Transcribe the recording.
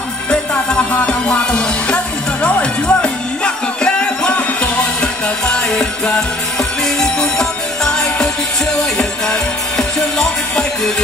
เป็นตาตาหาตาหาตัวนั่นคือเราไอ้ชั่ว ก็แค่ความโสดมันก็ไม่กันมีกูก็ไม่ตายกูจะเชื่อว่าอย่างนั้นฉันร้องกันไปคือ